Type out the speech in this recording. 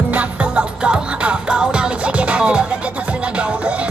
Not the logo. Oh, 나 미치게 만들어갈 때 탑승한.